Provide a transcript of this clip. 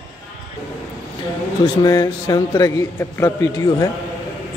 तो इसमें 7 तरह की एप्ट्रा PTO है।